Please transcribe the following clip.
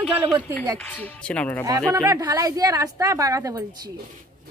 জলে ভর্তি হয়ে যাচ্ছি। আপনারা এখন আমরা ঢালাই দিয়ে রাস্তা বাগাতে বলছি।